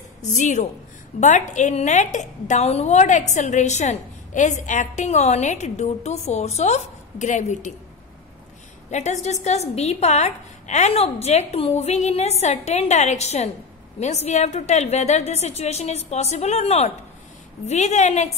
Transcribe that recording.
zero, but a net downward acceleration is acting on it due to force of gravity. Let us discuss B part. An object moving in a certain direction, means we have to tell whether this situation is possible or not, with an